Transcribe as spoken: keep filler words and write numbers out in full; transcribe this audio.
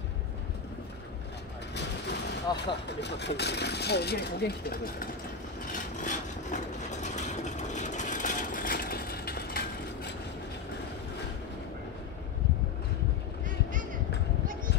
ああ、よかったです。もうお元お元気ってことですよね。